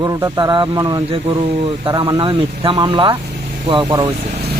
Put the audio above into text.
গরুটা তারা মনে করেন যে গরু তারা আমার নামে মিথ্যা মামলা করা হয়েছে।